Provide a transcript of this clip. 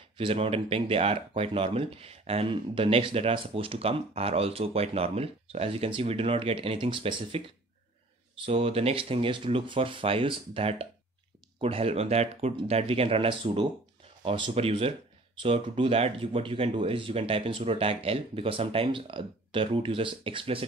Wizardmount and ping, they are quite normal, and the next that are supposed to come are also quite normal. So as you can see, we do not get anything specific. So the next thing is to look for files that could help, that we can run as sudo or super user. So to do that, what you can do is you can type in sudo tag l, because sometimes the root user